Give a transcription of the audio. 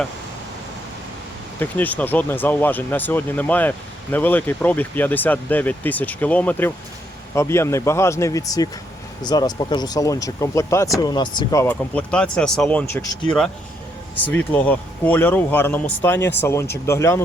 Технічно жодних зауважень на сьогодні немає. Невеликий пробіг, 59 тисяч кілометрів. Об'ємний багажний відсік. Зараз покажу салончик, комплектацію. У нас цікава комплектація. Салончик шкіра світлого кольору в гарному стані. Салончик доглянутий.